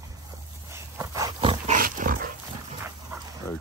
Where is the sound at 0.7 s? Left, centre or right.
Centre; by 2.3 s right.